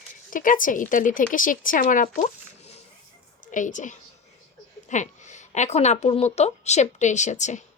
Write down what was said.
ঠিক আছে, ইতালি থেকে শিখছে আমার আপু। এই যে, হ্যাঁ, এখন আপুর মতো শেপটা এসেছে।